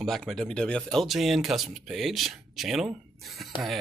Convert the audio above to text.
Back to my WWF LJN Customs page, channel.